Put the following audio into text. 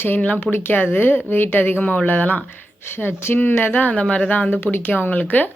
செயின்லாம் பிடிக்காது, வெயிட் அதிகமாக உள்ளதெல்லாம். சின்னதாக அந்த மாதிரி தான் வந்து பிடிக்கும் அவங்களுக்கு.